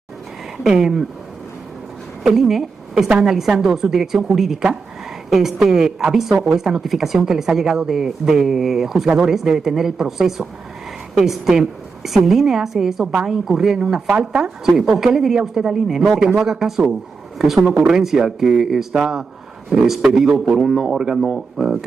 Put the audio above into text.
El INE está analizando su dirección jurídica este aviso o esta notificación que les ha llegado de juzgadores de detener el proceso. Si el INE hace eso, ¿va a incurrir en una falta? Sí. ¿O qué le diría usted al INE? No, que no haga caso, que es una ocurrencia, que está expedido por un órgano que